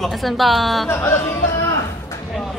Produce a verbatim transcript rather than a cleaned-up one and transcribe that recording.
감사합니다.